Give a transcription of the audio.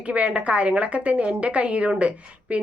വേണ്ട കാര്യങ്ങളൊക്കെ തന്നെ എന്റെ കയ്യിലുണ്ട്.